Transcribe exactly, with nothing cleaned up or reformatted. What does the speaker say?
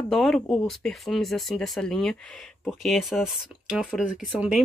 Adoro os perfumes assim dessa linha, porque essas ânforas aqui são bem